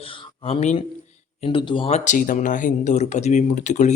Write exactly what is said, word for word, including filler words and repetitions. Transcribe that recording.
ஆமீன் என்று துஆ செய்தவனாக இந்த ஒரு பதிவை முடித்துக் கொள்கிறேன்.